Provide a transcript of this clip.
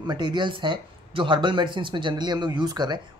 Materials हैं जो herbal medicine में जनरली हम लोग यूज़ कर रहे हैं।